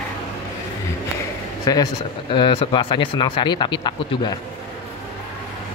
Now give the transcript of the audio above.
Saya rasanya senang sekali tapi takut juga.